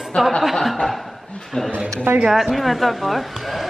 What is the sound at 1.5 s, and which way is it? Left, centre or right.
Speech, left.